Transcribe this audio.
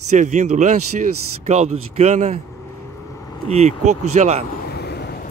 Servindo lanches, caldo de cana e coco gelado.